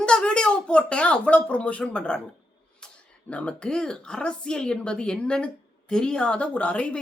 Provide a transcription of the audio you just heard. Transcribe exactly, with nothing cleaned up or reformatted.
வீடியோவை போட்டேன் அவ்வளோ ப்ரொமோஷன் பண்றாங்க. நமக்கு அரசியல் என்பது என்னன்னு தெரியாத ஒரு அரைவே.